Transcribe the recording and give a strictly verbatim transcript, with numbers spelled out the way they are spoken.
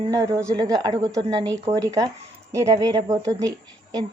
ఎన్నో రోజులుగా అడుగుతున్న నీ కోరిక నెరవేరబోతుంది.